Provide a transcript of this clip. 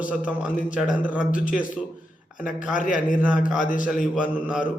అందించడాన్ని రద్దు చేస్తూ ఆయన కార్యనిర్వాహక ఆదేశాలు ఇవ్వనున్నారు.